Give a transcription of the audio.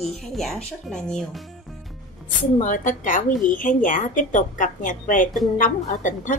Vị khán giả rất là nhiều. Xin mời tất cả quý vị khán giả tiếp tục cập nhật về tin nóng ở Tịnh Thất.